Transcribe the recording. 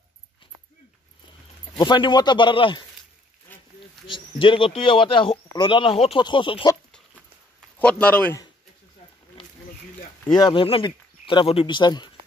Go faendem wata, brata. Jericho tu ya, wata lo daon hot, hot, hot, hot, hot. Hot narawe. Yeah, be hem nao mi trae fo do this time.